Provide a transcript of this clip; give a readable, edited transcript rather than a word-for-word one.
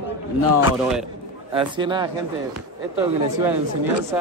No, brother. Así es nada, gente. Esto es lo que les iba de enseñanza.